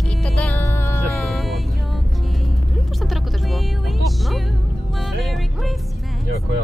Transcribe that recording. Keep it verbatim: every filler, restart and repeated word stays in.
I tada! No to w tamtym roku też było. No. Serio? Nie.